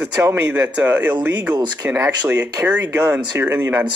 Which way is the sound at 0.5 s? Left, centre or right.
Right.